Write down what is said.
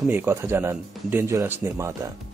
কথা জানান ডেঞ্জারাস নির্মাতা।